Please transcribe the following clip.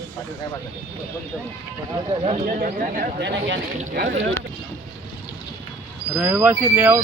रहिवासी लेआउट.